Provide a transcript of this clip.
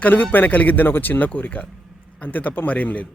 కనువిప్పైన కలిగిద్దని ఒక చిన్న కోరిక, అంతే తప్ప మరేం లేదు.